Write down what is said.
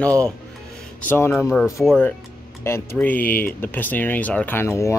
Know cylinder number 4 and 3, the piston rings are kind of worn.